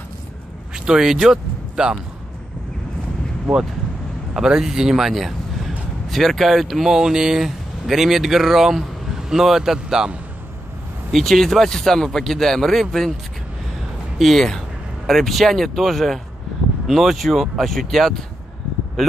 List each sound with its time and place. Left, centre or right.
0.7 s speech: centre
4.3 s speech: centre
11.1 s a man's voice: centre
14.1 s a man's voice: centre